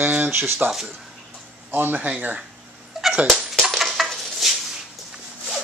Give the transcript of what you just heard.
And she stopped it. On the hanger. Tape.